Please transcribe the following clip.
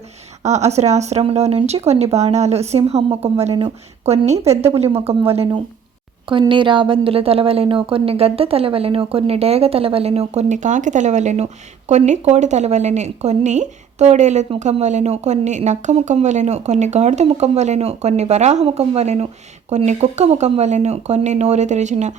ఆ అసురాస్త్రంలో నుంచి కొన్ని బాణాలు సింహం ముఖం వలెను, కొన్ని పెద్ద పులి ముఖం వలెను, కొన్ని రాబందుల తలవలెను, కొన్ని గద్ద తలవలెను, కొన్ని డేగ తలవలెను, కొన్ని కాకి తలవలెను, కొన్ని కోడి తలవలెను, కొన్ని తోడేలు ముఖం వలెను, కొన్ని నక్క ముఖం వలెను, కొన్ని గాడిద ముఖం వలెను, కొన్ని వరాహ ముఖం వలెను, కొన్ని కుక్క ముఖం వలెను, కొన్ని నోరు తెరిచిన.